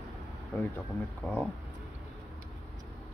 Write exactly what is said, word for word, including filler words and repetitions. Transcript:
여기 조금 있고.